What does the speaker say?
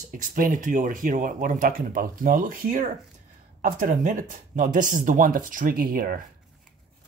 Explain it to you over here what I'm talking about. Now look here, after a minute, now this is the one that's tricky here.